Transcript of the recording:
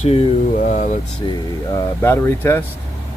To, let's see, battery test.